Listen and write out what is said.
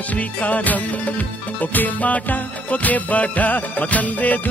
శ్రీకారం. ఒకే మాట ఒకే బాట, మతం లేదు.